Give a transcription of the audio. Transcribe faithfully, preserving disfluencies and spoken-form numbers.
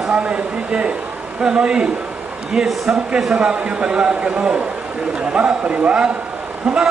साले, जीजे, बहनोई, ये सबके सब आपके परिवार के लोग, लेकिन हमारा परिवार हमारा।